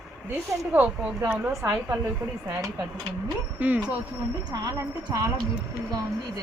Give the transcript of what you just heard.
Recent గా ఒక programme లో సాయి పల్లవి కూడా ఈ శారీ కట్టుకుంది. సో చూడండి, చాలా అంటే చాలా బ్యూటిఫుల్ గా ఉంది. ఇది.